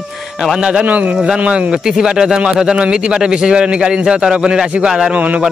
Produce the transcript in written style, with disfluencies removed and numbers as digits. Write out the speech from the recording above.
भन्दा जन्म तिथिबाट जन्म अथवा जन्म मितिबाट विशेष गरेर निकालिन्छ, तर पनि राशिको आधारमा भन्नुपर्दा।